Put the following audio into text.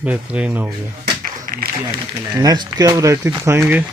बेहतरीन हो गया। नेक्स्ट क्या वैरायटी दिखाएंगे?